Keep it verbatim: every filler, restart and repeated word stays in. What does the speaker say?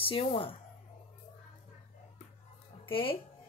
An. Ok?